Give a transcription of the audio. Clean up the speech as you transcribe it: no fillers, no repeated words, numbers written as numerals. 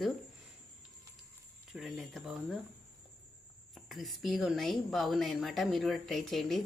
చూడండి ఎంత బాగుందో, క్రిస్పీగా ఉన్నాయి, బాగున్నాయి అన్నమాట. మీరు కూడా ట్రై చేయండి.